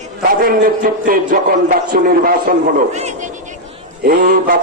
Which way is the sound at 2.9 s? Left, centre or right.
Right.